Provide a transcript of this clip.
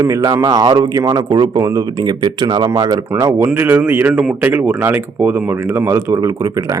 இல்லாமல் ஆரோக்கியமான கொழுப்பை வந்து நீங்கள் பெற்று நலமாக இருக்கணும்னா 1லிருந்து 2 முட்டைகள் ஒரு நாளைக்கு போதும் அப்படின்றத மருத்துவர்கள் குறிப்பிடுறாங்க.